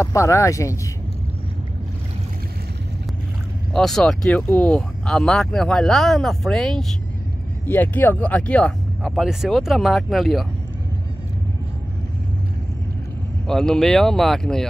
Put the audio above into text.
Parar, gente. Olha só que a máquina vai lá na frente. E aqui, ó, apareceu outra máquina ali, ó. Ó, no meio é uma máquina aí, ó.